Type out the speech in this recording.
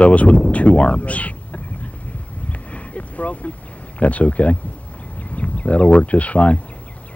Of us with two arms. It's broken. That's okay. That'll work just fine.